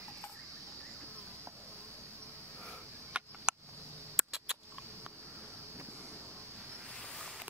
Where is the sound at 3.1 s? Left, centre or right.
Centre.